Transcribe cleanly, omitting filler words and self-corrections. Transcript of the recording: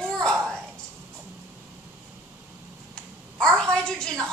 Chloride. Our hydrogen